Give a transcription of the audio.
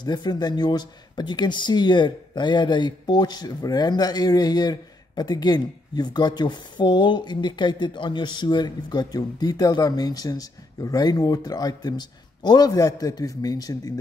Different than yours, but you can see here they had a porch veranda area here. But again, you've got your fall indicated on your sewer, you've got your detailed dimensions, your rainwater items, all of that that we've mentioned in the